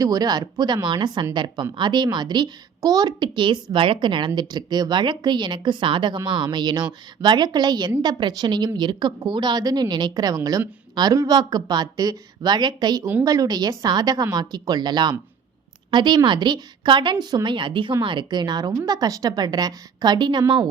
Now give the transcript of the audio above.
இது ஒரு அற்புதமான சந்தர்ப்பம். அதே மாதிரி கோர்ட் கேஸ் வழக்கு நடந்துட்டுருக்கு, வழக்கு எனக்கு சாதகமாக அமையணும், வழக்கில் எந்த பிரச்சனையும் இருக்கக்கூடாதுன்னு நினைக்கிறவங்களும் அருள்வாக்கு பார்த்து வழக்கை உங்களுடைய சாதகமாக்கி கொள்ளலாம். அதே மாதிரி கடன் சுமை அதிகமாக இருக்குது, நான் ரொம்ப கஷ்டப்படுறேன், கடினமாக